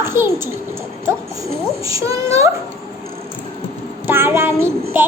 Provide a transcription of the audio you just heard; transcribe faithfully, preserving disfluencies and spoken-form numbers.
Rocking চেয়ারটা তো খুব সুন্দর। তার আমি।